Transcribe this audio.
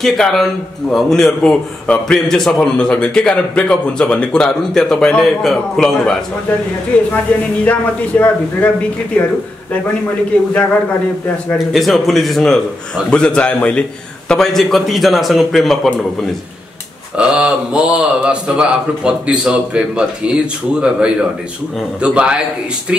के कारण उनीहरूको प्रेम चाहिँ सफल हुन सक्दैन, के कारण ब्रेकअप हुन्छ भन्ने कुराहरू पनि त्यहाँ तपाईँले खुलाउनु भएको छ। मजाले लेखेको छु। यसमा चाहिँ अनि निजामती सेवाभित्रका विकृतिहरूलाई पनि मैले के उजागर गर्ने प्रयास गरेको छु। यसमा पुण्यजीसँग बुझ्न चाहेँ मैले, तपाईँ चाहिँ कतिजनासँग प्रेममा पर्नुभयो पुण्यजी? म वास्तवमा आफ्नो पत्नीसँग प्रेममा थिएँ, छु र रहिरहनेछु। त्यो बाहेक स्त्री।